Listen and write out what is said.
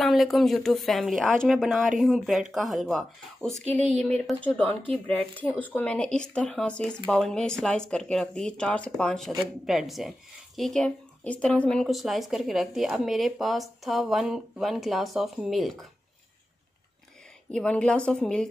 अस्सलाम YouTube family, आज मैं बना रही हूँ ब्रेड का हलवा। उसके लिए ये मेरे पास जो डॉन की ब्रेड थी उसको मैंने इस तरह से इस बाउल में स्लाइस करके रख दी। 4 से 5 अदद ब्रेड्स हैं, ठीक है। इस तरह से मैंने उनको स्लाइस करके रख दी। अब मेरे पास था one glass of milk, ये 1 glass of milk.